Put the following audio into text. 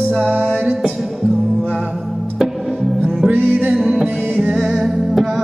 Decided to go out and breathe in the air.